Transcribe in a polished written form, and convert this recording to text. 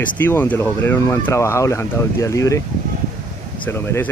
Festivo donde los obreros no han trabajado, les han dado el día libre, se lo merecen.